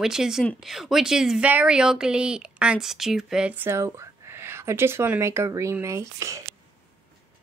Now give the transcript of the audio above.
Which is very ugly and stupid, so I just want to make a remake.